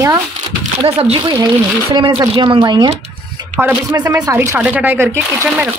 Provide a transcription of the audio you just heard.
मतलब सब्जी कोई है ही नहीं, इसलिए मैंने सब्जियां मंगवाई हैं। और अब इसमें से मैं सारी छाटा छटाई करके किचन में रखूँ।